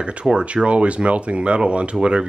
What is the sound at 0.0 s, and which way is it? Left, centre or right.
Speech, right.